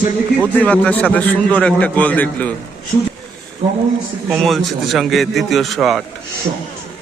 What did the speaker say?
বুদ্ধিমাত্রার সাথে সুন্দর একটা গোল দেখলো কমল স্মৃতিসংঘের দ্বিতীয় শট।